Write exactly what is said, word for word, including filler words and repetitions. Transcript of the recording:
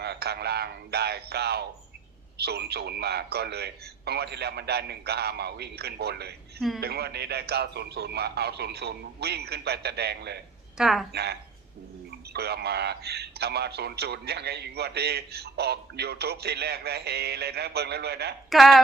ข้างล่างได้เก้าศูนย์ศูนย์มาก็เลยเพราะงวดที่แล้วมันได้หนึ่งกับห้ามาวิ่งขึ้นบนเลย อืม ถึงวันนี้ได้เก้าศูนย์ศูนย์มาเอาศูนย์ศูนย์วิ่งขึ้นไปแสดงเลย ค่ะ นะอืมเพื่อมาถ้ามาศูนย์ศูนย์ยังไงอีกงวดที่ออก YouTube ทีแรกนะเฮเลยนะเบิ่งแล้วรวยนะ ค่ะ